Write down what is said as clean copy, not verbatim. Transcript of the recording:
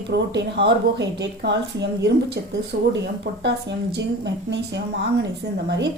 Protein, carbohydrate, calcium, இரும்புச்சத்து, sodium, potassium, zinc, magnesium, manganese இந்த மாதிரி.